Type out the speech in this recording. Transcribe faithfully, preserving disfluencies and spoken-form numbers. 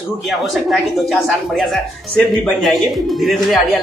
शुरू किया, हो सकता है कि दो चार साल बढ़िया सा शेफ भी बन जाएंगे, धीरे धीरे आइडिया।